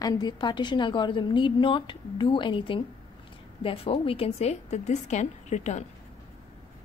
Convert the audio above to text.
And the partition algorithm need not do anything. Therefore, we can say that this can return.